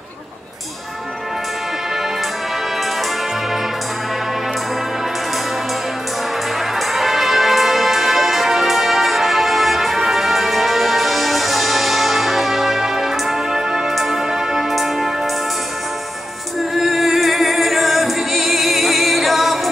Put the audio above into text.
Une vie.